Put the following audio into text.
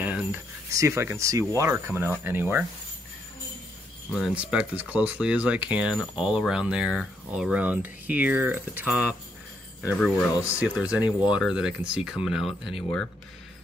And see if I can see water coming out anywhere. I'm going to inspect as closely as I can all around there, all around here at the top, and everywhere else. See if there's any water that I can see coming out anywhere.